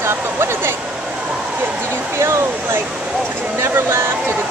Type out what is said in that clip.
But what did that, did you feel like it never left? Did it